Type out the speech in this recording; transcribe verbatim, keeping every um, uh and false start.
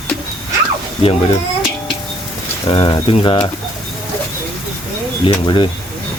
เลี้ยงไปเลย อ่าตึงกา เลี้ยงไปเลย